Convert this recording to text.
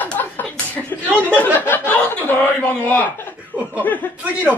なんでだよ今のは。次の。